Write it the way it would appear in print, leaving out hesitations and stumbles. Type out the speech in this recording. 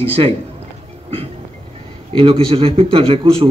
16. En lo que se respecta al recurso